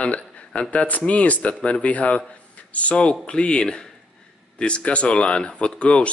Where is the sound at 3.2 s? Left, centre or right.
Left.